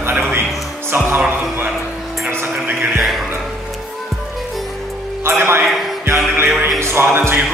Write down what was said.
അനവധി സംഭാവന നൽകുവാൻ ഞങ്ങളുടെ സംഘടനയ്ക്ക് ഇടയായിട്ടുണ്ട്. ആദ്യമായി ഞാൻ നിങ്ങളെ ഏവരെയും സ്വാഗതം ചെയ്യുന്നു.